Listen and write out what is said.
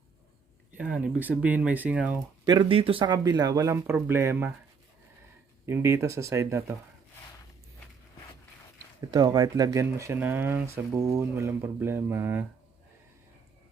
Yan, ibig sabihin may singaw. Pero dito sa kabila, walang problema. Yung dito sa side na to. Ito, kahit lagyan mo siya ng sabon, walang problema.